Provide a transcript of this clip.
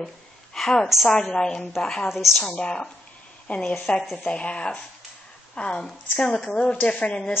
How excited I am about how these turned out and the effect that they have. It's going to look a little different in this.